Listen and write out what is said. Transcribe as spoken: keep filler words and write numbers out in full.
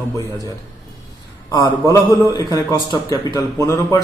নব্বই হাজার। আর বলা হলো এখানে cost of capital পনেরো।